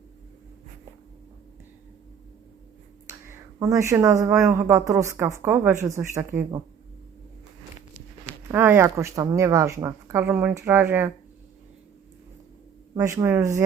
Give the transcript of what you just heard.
One się nazywają chyba truskawkowe czy coś takiego. A jakoś tam, nieważne. W każdym bądź razie myśmy już